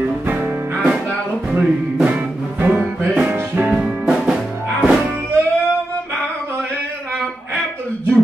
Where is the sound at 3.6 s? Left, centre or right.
Centre.